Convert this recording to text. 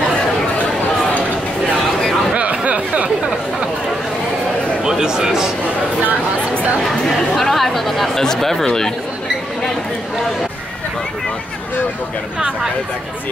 What is this? Not awesome stuff. I don't know how I feel about that. That's Beverly. Not hot.